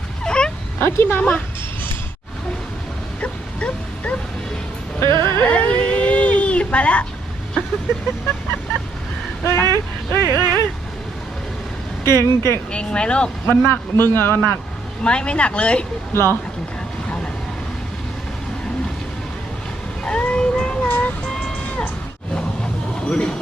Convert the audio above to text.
เออกินน้ำอ่ะ เอ้ย ไปแล้ว เอ้ยเอ้ยเอ้ยเอ้ยเก่งเก่ง เก่งไหมลูก มันหนักมึงอะมันหนัก ไม่หนักเลย เหรอ กินข้าวกินข้าวหน่อยเอ้ยน่ารักอ่ะ